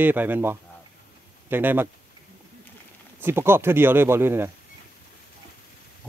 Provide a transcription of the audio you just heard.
ไปแม่นบ่ ครับ จั่งได้มา สิประกอบเทื่อเดียวเลยบ่หรือจั่งใด